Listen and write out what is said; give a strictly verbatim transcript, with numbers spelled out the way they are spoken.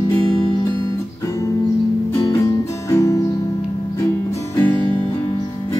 (no speech)